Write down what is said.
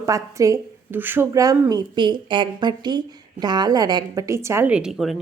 পাত্রে 200 গ্রাম মেপে এক বাটি ডাল আর এক বাটি চাল রেডি করে।